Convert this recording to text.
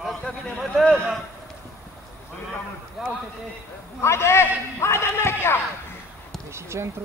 Vezi că vine, mă, dă! Ia uite-te! Haide! Haide, Mechea! Și centru.